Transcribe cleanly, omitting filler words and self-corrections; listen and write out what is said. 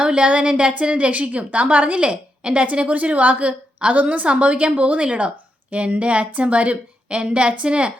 ഇല്ലാതെ തന്നെ എന്റെ അച്ഛനെ രക്ഷിക്കും. താൻ പറഞ്ഞില്ലേ എന്റെ അച്ഛനെ കുറിച്ചൊരു വാക്ക്? അതൊന്നും സംഭവിക്കാൻ പോകുന്നില്ലടോ. എന്റെ അച്ഛൻ വരും. എന്റെ അച്ഛന്.